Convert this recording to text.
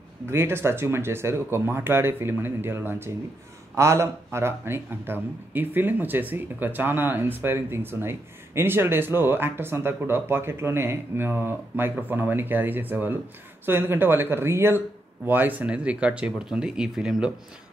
Greatest achievement చేశారు. ఒక మాట్లాడే ఫిలిం అనేది ఇండియాలో లాంచ్ అయింది, ఆలం అరా అని అంటాము. ఈ ఫిలిం వచ్చేసి ఒక చాలా ఇన్స్పైరింగ్ థింగ్స్ ఉన్నాయి. ఇనిషియల్ డేస్లో యాక్టర్స్ అంతా కూడా పాకెట్లోనే మైక్రోఫోన్ అవన్నీ క్యారీ చేసేవాళ్ళు. సో ఎందుకంటే వాళ్ళ యొక్క రియల్ వాయిస్ అనేది రికార్డ్ చేయబడుతుంది ఈ ఫిలింలో.